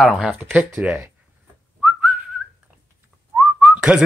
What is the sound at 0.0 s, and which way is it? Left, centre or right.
Speech, centre.